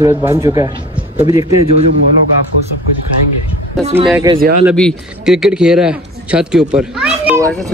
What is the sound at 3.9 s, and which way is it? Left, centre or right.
Speech, centre.